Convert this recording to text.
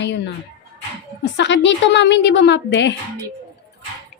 Ayun na. Masakit nito, mami, hindi ba mapde? Hindi po.